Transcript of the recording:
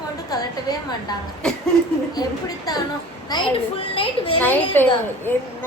மட்டும் கலட்டவே மாட்டாங்க. எப்படித்தானோ night full night வேலையிலே நைட்டு. இருக்காங்க.